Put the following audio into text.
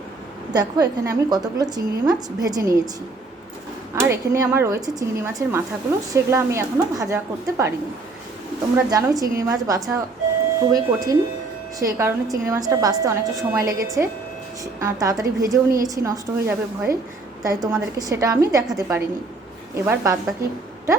দেখো, এখানে আমি কতগুলো চিংড়ি মাছ ভেজে নিয়েছি। আর এখানে আমার রয়েছে চিংড়ি মাছের মাথাগুলো, সেগুলো আমি এখনও ভাজা করতে পারিনি। তোমরা জানোই চিংড়ি মাছ বাছা খুবই কঠিন, সেই কারণে চিংড়ি মাছটা বাছতে অনেকটা সময় লেগেছে। আর তাড়াতাড়ি ভেজেও নিয়েছি, নষ্ট হয়ে যাবে ভয়ে, তাই তোমাদেরকে সেটা আমি দেখাতে পারিনি। এবার বাদবাকিটা।